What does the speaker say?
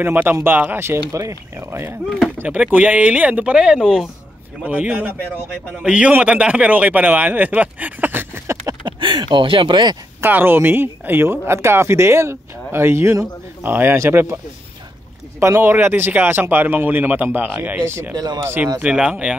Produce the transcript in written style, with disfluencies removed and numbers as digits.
Na matambaka, syempre. Oh, ayan. Syempre, Kuya Eli, ando pa rin, oh. Yung matanda na pero okay pa naman. Ayun, matanda na pero okay pa naman. Oh, syempre, Ka Romy, ayun, at Ka Fidel. Ayun, oh. Oh, ayan, syempre, panoorin natin si Kasang para manghuli na matambaka, guys. Simple lang, mga Simple lang, ayan.